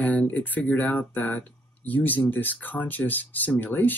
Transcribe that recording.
And it figured out that using this conscious simulation.